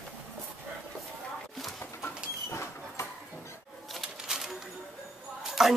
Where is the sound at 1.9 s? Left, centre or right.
Left.